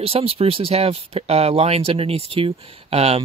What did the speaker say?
Some spruces have lines underneath too.